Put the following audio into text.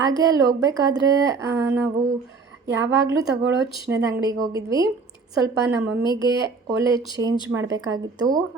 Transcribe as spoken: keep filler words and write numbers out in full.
ಹಾಗೆ ಅಲ್ಲಿ ಹೋಗ್ಬೇಕಾದ್ರೆ ನಾವು ಯಾವಾಗಲೂ ತಗೊಳ್ಳೋ ಚಿನ್ನದ ಅಂಗಡಿಗೆ ಹೋಗಿದ್ವಿ. ಸ್ವಲ್ಪ ನಮ್ಮ ಮಮ್ಮಿಗೆ ಓಲೆ ಚೇಂಜ್ ಮಾಡಬೇಕಾಗಿತ್ತು.